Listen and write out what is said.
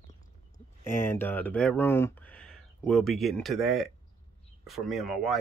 And the bedroom, we'll be getting to that for me and my wife.